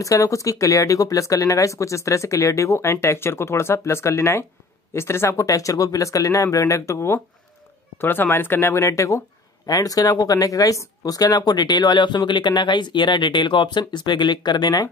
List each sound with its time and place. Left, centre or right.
0.0 s speech: left
8.0 s speech: left
9.7 s speech: left